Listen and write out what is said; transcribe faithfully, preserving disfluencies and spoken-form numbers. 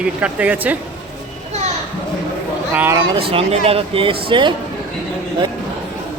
Ticket কাটতে গেছে। আর আমাদের সঙ্গে দেখো কে এসছে।